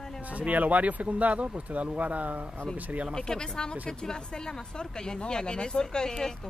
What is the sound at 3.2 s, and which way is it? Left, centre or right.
Speech, centre.